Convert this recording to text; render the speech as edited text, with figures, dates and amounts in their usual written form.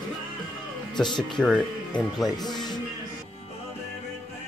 to secure it in place.